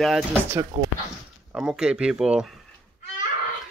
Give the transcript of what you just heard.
Dad just took one. I'm okay, people.